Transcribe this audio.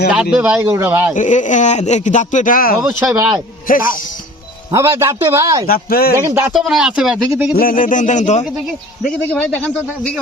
দাঁতবে ভাই গরুটা ভাই। কি দাঁত এটা? অবশ্যই ভাই। হ্যাঁ ভাই, দাঁতবে ভাই। দাঁতবে? দেখেন দাঁতও মনে হয় আছে ভাই। দেখি দেখি। দেখেন, দেখেন তো। দেখি দেখি দেখি ভাই, দেখেন তো দেখি।